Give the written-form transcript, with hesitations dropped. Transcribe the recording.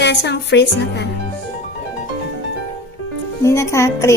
ช่องฟรีซนะคะ นี่นะคะเกลี่ย